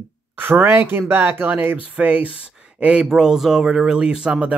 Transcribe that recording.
Cranking back on Abe's face. Abe rolls over to relieve some of the